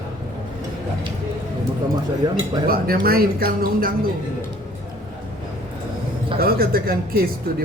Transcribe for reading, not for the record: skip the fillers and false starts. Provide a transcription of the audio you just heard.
Mahkamah Syariah lepas. Sebab dia mainkan undang-undang tu. Kalau katakan kes tu dia.